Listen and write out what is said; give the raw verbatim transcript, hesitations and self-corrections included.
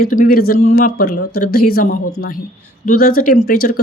तुम्ही विरजण म्हणून वापरलं तर दही जमा होत नाही. दुधाचं टेम्परेचर.